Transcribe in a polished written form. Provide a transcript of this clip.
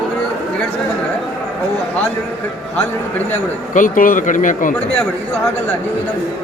ತಿರುಗಾಡಿಸ್ಕೊಂಡ್ ಬಂದ್ರೆ ಅವು ಹಾಲು ಕಡಿಮೆ ಆಗ್ಬಿಡುತ್ತೆ. ಕಲ್ಲು ತುಳಿದ್ರೆ ಕಡಿಮೆ ಆಕವಂತ. ಕಡಿಮೆ ಆಗ್ಬಿಡುತ್ತೆ. ಇದು ಹಾಗಲ್ಲ. ನೀವು ನಮ್ಮ.